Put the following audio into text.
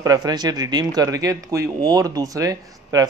Preference share redeem करके कोई और दूसरे।